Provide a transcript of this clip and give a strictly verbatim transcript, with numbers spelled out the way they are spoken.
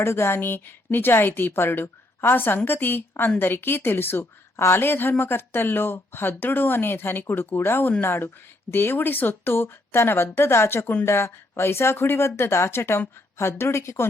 గాని నిజాయితీపరుడు. ఆ సంగతి అందరికీ తెలుసు. ఆలయ ధర్మకర్తల్లో భద్రుడు అనే ధనికుడు కూడా ఉన్నాడు. దేవుడి సొత్తు తన వద్ద దాచకుండా వైశాఖుడి వద్ద దాచటం భద్రుడికి.